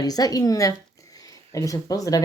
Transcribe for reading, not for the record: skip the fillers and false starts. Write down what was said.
Za inne. Także pozdrawiam.